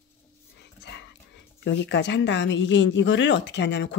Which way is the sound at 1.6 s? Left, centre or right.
Left.